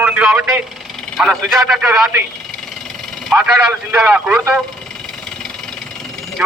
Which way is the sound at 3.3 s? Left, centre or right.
Right.